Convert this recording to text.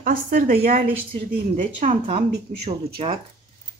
Astarı da yerleştirdiğimde çantam bitmiş olacak.